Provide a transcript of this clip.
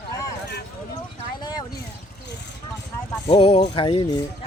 ขายแล้วนี่ ขายบัตร โอ้ ขายอยู่นี่